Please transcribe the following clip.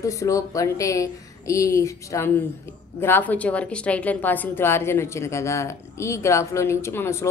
Slope అంటే ఈ graph వచ్చే వరకు straight line passing through origin వచ్చింది కదా, ఈ గ్రాఫ్లో నుంచి మనం స్లోప్.